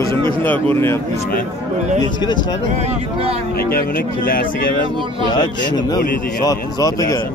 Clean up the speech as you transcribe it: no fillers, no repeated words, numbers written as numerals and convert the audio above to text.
O'zimga shunday ko'rinyapti. Necha kilo chiqadi? Aka, buni kilasiga emas, bu Ya, tushundim. Zotiga.